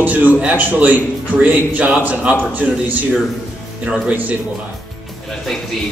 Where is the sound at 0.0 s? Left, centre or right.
Right.